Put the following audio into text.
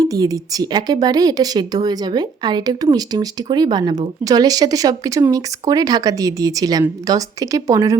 দিয়ে দিচ্ছি। একেবারে এটা সেদ্ধ হয়ে যাবে। আর এটা একটু মিষ্টি মিষ্টি করেই বানাবো। জলের সাথে সব কিছু মিক্স করে ঢাকা দিয়ে দিয়েছিলাম। 10 থেকে 15।